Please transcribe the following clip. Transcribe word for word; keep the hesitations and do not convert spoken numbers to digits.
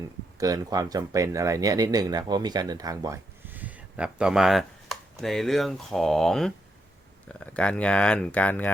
เกินความจำเป็นอะไรเนี้ยนิดหนึ่งนะเพราะมีการเดินทางบ่อย นะครับต่อมา ในเรื่องของ การงานการงาน